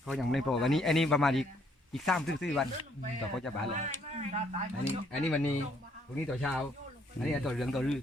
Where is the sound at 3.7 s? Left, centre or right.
Centre.